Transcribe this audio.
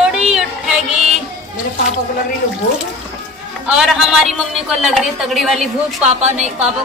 थोड़ी उठेगी। मेरे पापा को लग रही है भूख और हमारी मम्मी को लग रही है तगड़ी वाली भूख। पापा नहीं, पापा।